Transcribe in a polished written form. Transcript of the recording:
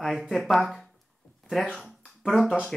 A este pack tres protos que